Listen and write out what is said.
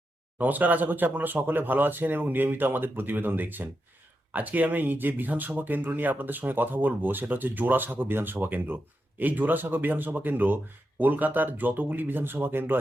নমস্কার, আশা করছি আপনারা সকলে ভালো আছেন এবং নিয়মিত আমাদের প্রতিবেদন দেখছেন। আজকে আমি যে বিধানসভা কেন্দ্র নিয়ে আপনাদের সঙ্গে কথা বলবো সেটা হচ্ছে জোড়াসাঁকো বিধানসভা কেন্দ্র। এই জোড়াসাঁকো বিধানসভা কেন্দ্র কলকাতার যতগুলি বিধানসভা কেন্দ্র